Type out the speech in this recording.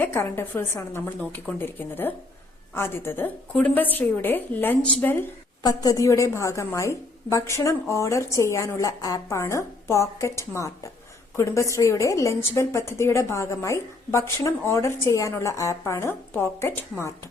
Current affairs ആണ് നമ്മൾ നോക്കിക്കൊണ്ടിരിക്കുന്നത്. ആദ്യത്തേത്, കുടുംബശ്രീയുടെ ലഞ്ച് ബെൽ പദ്ധതിയുടെ ഭാഗമായി ഭക്ഷണം ഓർഡർ ചെയ്യാനുള്ള ആപ്പാണ് പോക്കറ്റ് മാർട്ട്. കുടുംബശ്രീയുടെ ലഞ്ച് ബെൽ പദ്ധതിയുടെ ഭാഗമായി ഭക്ഷണം ഓർഡർ ചെയ്യാനുള്ള ആപ്പാണ് പോക്കറ്റ് മാർട്ട്.